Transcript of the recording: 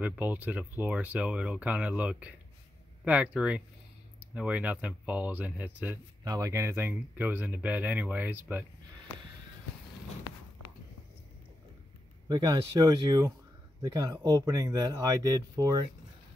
It bolts to the floor so it'll kind of look factory. That way nothing falls and hits it. Not like anything goes in the bed anyways, but it kind of shows you the kind of opening that I did for it.